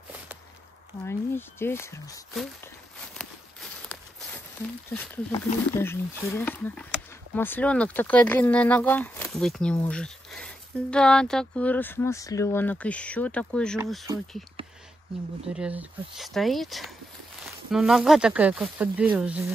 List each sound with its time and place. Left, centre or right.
1.0 s speech: centre
3.2 s walk: centre
4.9 s speech: centre
14.6 s a sound: right
15.4 s speech: centre